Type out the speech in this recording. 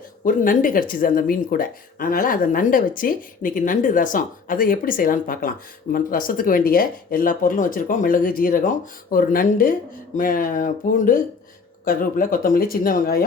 ஒரு நண்டு கிடச்சிது அந்த மீன் கூட. அதனால் அந்த நண்டை வச்சு இன்றைக்கி நண்டு ரசம் அதை எப்படி செய்யலாம்னு பார்க்கலாம். ரசத்துக்கு வேண்டிய எல்லா பொருளும் வச்சுருக்கோம். மிளகு, ஜீரகம், ஒரு நண்டு, பூண்டு, கருவேப்பிலை, கொத்தமல்லி, சின்ன வெங்காயம்.